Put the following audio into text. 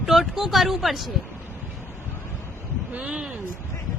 ટોટકું કરવું પડશે.